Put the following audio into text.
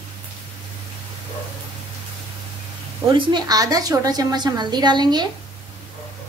और इसमें आधा छोटा चम्मच हम हल्दी डालेंगे।